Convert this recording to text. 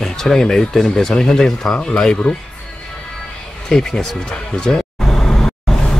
차량에 매립되는 배선은 현장에서 다 라이브로 테이핑했습니다. 이제.